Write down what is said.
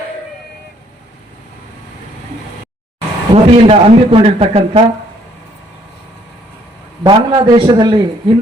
ವತಿಯಿಂದ ಹಮ್ಮಿಕೊಂಡಿರ್ತಕ್ಕಂಥ ಬಾಂಗ್ಲಾದೇಶದಲ್ಲಿ.